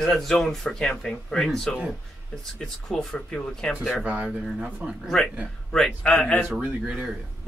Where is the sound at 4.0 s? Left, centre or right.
Centre.